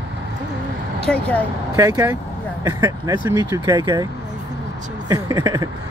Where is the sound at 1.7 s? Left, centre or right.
Centre.